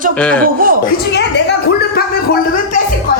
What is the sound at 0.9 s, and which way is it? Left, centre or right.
Speech, left.